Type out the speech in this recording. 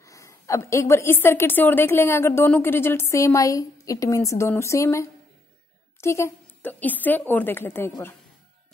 अब एक बार इस सर्किट से और देख लेंगे, अगर दोनों के रिजल्ट सेम आए it means दोनों सेम है, ठीक है। तो इससे और देख लेते हैं एक बार।